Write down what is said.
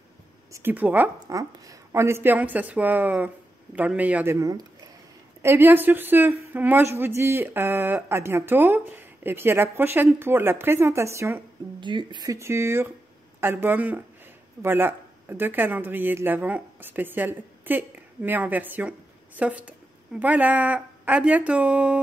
Ce qui pourra, hein, en espérant que ça soit dans le meilleur des mondes. Et bien sur ce, moi je vous dis à bientôt. Et puis à la prochaine pour la présentation du futur album, voilà, de calendrier de l'Avent spécial thé, mais en version soft. Voilà, à bientôt.